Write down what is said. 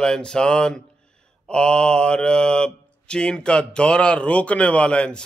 इंसान और चीन का दौरा रोकने वाला इंसान।